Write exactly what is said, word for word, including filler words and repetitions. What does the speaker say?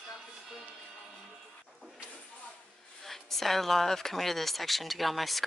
So I love coming to this section to get all my scarves.